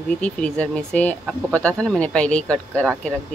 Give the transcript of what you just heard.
दी थी फ्रीज़र में से, आपको पता था ना, मैंने पहले ही कट करा के रख दी।